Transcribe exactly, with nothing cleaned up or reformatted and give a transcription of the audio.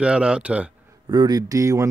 Shout out to Rudy D one.